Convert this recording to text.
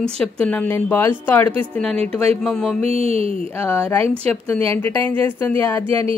చెప్తున్నాం, నేను బాల్స్తో ఆడిపిస్తున్నాను, ఇటువైపు మా మమ్మీ రైమ్స్ చెప్తుంది, ఎంటర్టైన్ చేస్తుంది ఆద్యాని.